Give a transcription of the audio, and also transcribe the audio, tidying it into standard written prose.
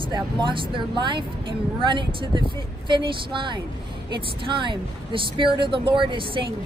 That lost their life and run it to the finish line. It's time. The Spirit of the Lord is saying,